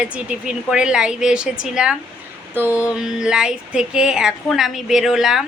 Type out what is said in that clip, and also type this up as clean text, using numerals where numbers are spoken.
Tiffin করে লাইভে এসেছিলাম, তো লাইভ থেকে এখন আমি বেরোলাম।